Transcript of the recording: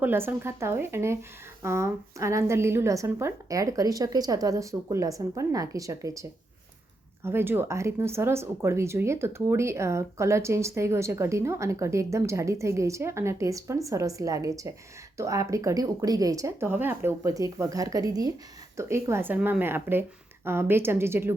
લસણ ખાતા હોય એને આના અંદર લીલું લસણ પણ એડ કરી શકે છે અથવા તો સૂકું લસણ પણ નાખી શકે છે. હવે જો આ રીતનું સરસ ઉકળવી જોઈએ તો થોડી કલર ચેન્જ થઈ ગયો છે કઢીનો અને કઢી એકદમ જાડી થઈ ગઈ છે અને ટેસ્ટ પણ સરસ લાગે છે. તો આ આપણી કઢી ઉકળી ગઈ છે. તો હવે આપણે ઉપરથી એક વઘાર કરી દઈએ. તો એક વાસણમાં મેં આપણે 2 ચમચી જેટલું